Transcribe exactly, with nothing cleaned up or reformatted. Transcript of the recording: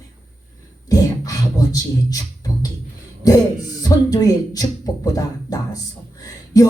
내 아버지의 축복이 내 선조의 축복보다 나아서.